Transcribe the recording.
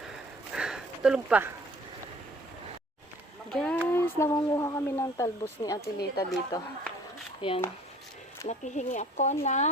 Tulog pa. Guys, nangunguha kami ng talbos ni Ate Lita dito. Yan. Nakihingi ako na.